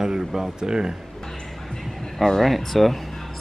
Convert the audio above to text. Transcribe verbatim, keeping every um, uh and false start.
About there. All right, so.